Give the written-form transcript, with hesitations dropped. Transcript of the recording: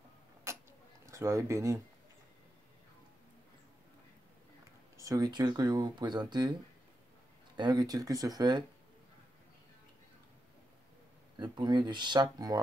Soyez bénis. Ce rituel que je vais vous présenter est un rituel qui se fait le premier de chaque mois.